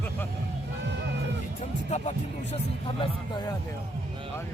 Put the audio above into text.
저기 정치타파 팀도 오셨으니까 한 말씀 더 해야 돼요. 아니.